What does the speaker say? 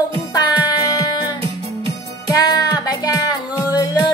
Chúng ta ca bài ca người.